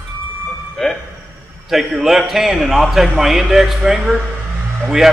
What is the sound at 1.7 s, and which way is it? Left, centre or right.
Speech, centre.